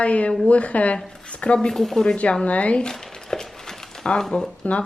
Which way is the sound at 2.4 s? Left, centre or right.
Left.